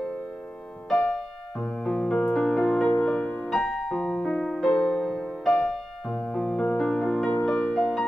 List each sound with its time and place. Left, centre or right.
0.8 s music: centre
3.4 s music: centre
3.9 s piano: centre
4.6 s music: centre
4.8 s music: centre